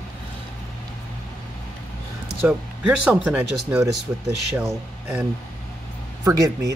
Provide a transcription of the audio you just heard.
So here's something I just noticed with this shell, and forgive me,